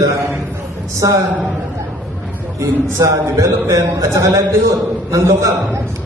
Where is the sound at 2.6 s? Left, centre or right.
Right.